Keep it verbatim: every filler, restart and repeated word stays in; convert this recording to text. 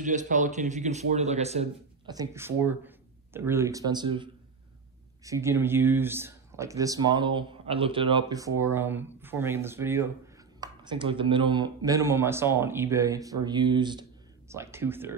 Suggest Pelican if you can afford it. Like I said, I think before, they're really expensive. If you get them used, like this model, I looked it up before um, before making this video. I think like the minimum minimum I saw on eBay for used, it's like two thirty.